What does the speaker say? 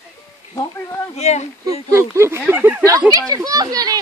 Don't be running. Yeah, it's cool. Don't get your clothes in.